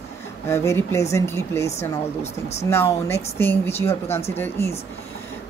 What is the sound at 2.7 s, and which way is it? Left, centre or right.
Speech, centre.